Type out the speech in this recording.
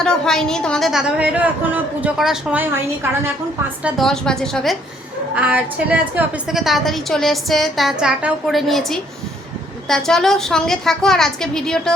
হয়নি, তোমাদের দাদাভাইয়েরও এখনও পুজো করার সময় হয়নি, কারণ এখন 5টা 10 বাজে সবে। আর ছেলে আজকে অফিস থেকে তাড়াতাড়ি চলে এসছে, তা চাটাও করে নিয়েছি। তা চলো সঙ্গে থাকো। আর আজকে ভিডিওটা।